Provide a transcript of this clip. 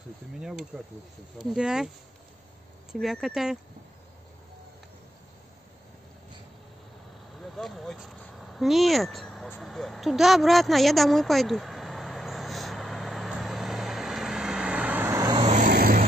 Ты меня выкатываешь, что ли? Да. Тебя катаю. Я домой. Нет. А куда? Туда обратно, а я домой пойду.